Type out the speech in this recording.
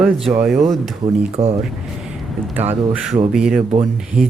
জয় ধ্বনিকর। দ্বাদশ রবির বহ্নি।